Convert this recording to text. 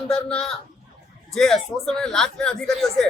અંદરના જે શોષણ અને લાંચ લેનાર અધિકારીઓ છે.